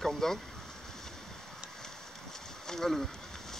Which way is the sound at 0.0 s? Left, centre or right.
Centre.